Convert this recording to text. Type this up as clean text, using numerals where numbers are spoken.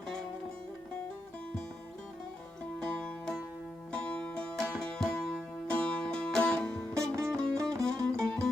(no speech)